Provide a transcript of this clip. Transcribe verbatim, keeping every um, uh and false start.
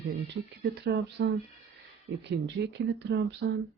Birinci ikili trabzan, ikinci ikili trabzan.